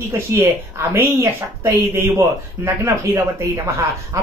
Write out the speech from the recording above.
कशी आहे? अमेय शक्तै देव नग्न भैरवतै नमः.